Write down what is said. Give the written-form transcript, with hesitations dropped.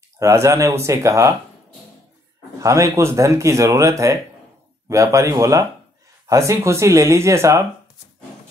राजा ने उससे कहा, हमें कुछ धन की जरूरत है। व्यापारी बोला, हंसी खुशी ले लीजिए साहब।